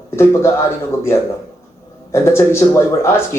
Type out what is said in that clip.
Ito'y pag-aari ng gobyerno. And that's the reason why we're asking.